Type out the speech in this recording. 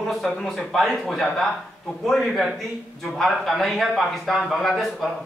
सदनों से पारित हो जाता तो कोई भी व्यक्ति जो भारत का नहीं है, पाकिस्तान, बांग्लादेश और